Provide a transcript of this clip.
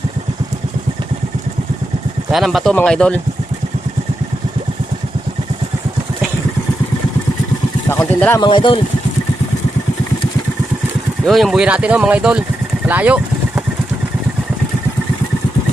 Yan ang bato mga idol. Kakunti na lang mga idol. Yun, yung buhay natin oh, mga idol. Malayo.